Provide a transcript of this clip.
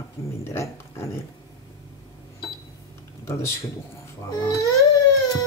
Minder, hè. Ah, nee. Dat is genoeg. Voilà.